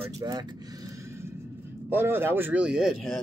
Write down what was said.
Back. But that was really it.